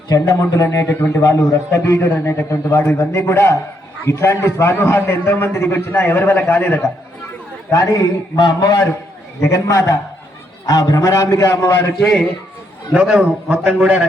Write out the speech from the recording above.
చండముండులు అనేటటువంటి వాళ్ళు, రక్తబీజుడు అనేటటువంటి వాడు, ఇవన్నీ కూడా ఇట్లాంటి స్వామివార్లు ఎంతో మంది దిగొచ్చినా ఎవరి వల్ల కాలేదట. కానీ మా అమ్మవారు జగన్మాత ఆ భ్రమరాంబిక అమ్మవారు వచ్చి లోకం మొత్తం కూడా.